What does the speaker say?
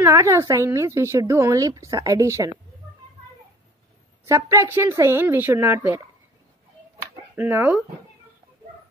Not have sign means we should do only addition. Subtraction sign we should not wear. Now.